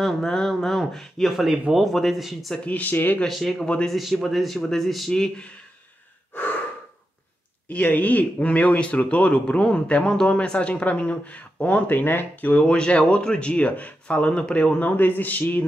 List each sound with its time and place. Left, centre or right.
0.0 s speech: centre
2.6 s speech: left
3.3 s speech: centre
6.3 s gasp: left
7.6 s speech: left
11.9 s speech: left
12.5 s speech: centre
14.8 s speech: left